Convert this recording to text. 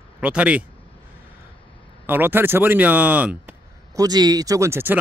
로타리. 로타리 쳐버리면 굳이 이쪽은 제철.